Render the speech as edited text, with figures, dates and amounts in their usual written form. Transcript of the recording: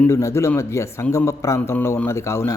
రెండు నదుల మధ్య సంగమ ప్రాంతంలో ఉన్నది కావున.